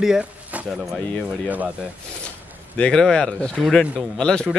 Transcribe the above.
है। चलो भाई ये बढ़िया बात है। देख रहे हो यार, स्टूडेंट हूँ, मतलब स्टूडेंट।